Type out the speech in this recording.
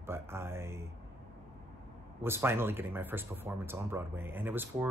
But I was finally getting my first performance on Broadway, and it was for